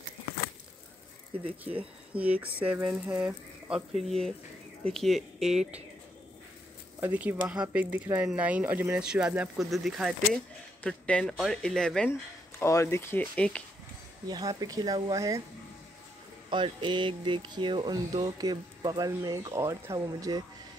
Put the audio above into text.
ये देखिए, ये एक 7 है और फिर ये देखिए 8, और देखिए वहाँ पे एक दिख रहा है 9, और जब मैंने शुरुआत में आपको दो दिखाए थे तो 10 और 11। और देखिए एक यहाँ पे खिला हुआ है और एक देखिए उन दो के बगल में एक और था, वो मुझे।